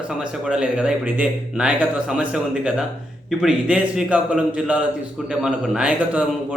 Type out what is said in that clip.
సమస్య కూడా లేదు కదా. ఇప్పుడు ఇదే నాయకత్వ సమస్య ఉంది కదా. ఇప్పుడు ఇదే శ్రీకాకుళం జిల్లాలో తీసుకుంటే మనకు నాయకత్వం కూడా.